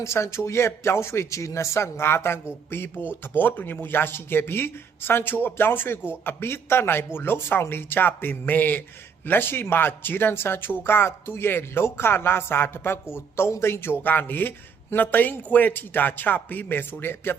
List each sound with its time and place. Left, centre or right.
0.0 s speech: left
14.0 s speech: left